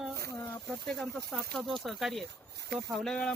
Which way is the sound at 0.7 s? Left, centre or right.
Centre.